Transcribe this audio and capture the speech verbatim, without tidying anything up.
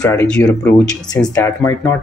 Strategy or approach, since that might not.